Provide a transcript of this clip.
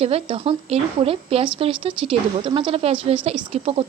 যাবে তখন এর উপরে পেঁয়াজ বেরেস্তা ছিটিয়ে দেবো। তোমরা চাইলে পেঁয়াজ বেরেস্তা স্কিপও করতে।